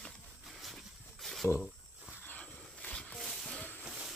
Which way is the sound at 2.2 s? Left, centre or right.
Centre.